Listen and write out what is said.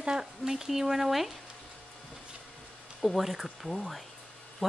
Without making you run away? What a good boy.